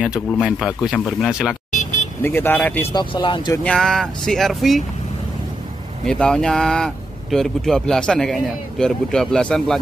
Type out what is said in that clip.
Cukup lumayan bagus, yang berminat silakan. Ini kita ready stock selanjutnya CR-V. Ini tahunnya 2012-an ya kayaknya. 2012-an.